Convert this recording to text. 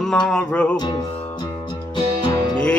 Tomorrow.